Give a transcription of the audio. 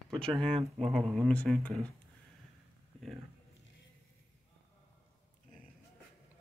Put your hand, well, hold on, let me see, because, yeah.